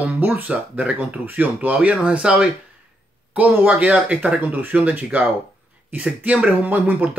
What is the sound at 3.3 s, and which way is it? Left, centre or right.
Speech, right.